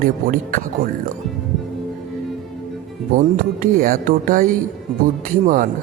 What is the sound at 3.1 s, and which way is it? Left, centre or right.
A man's voice, right.